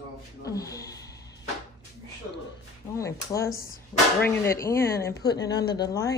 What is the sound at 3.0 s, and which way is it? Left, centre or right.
Speech, centre.